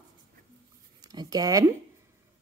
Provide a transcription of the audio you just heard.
Again.